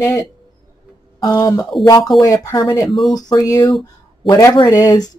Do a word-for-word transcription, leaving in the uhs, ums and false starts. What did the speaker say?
Um, walk away, a permanent move for you. Whatever it is,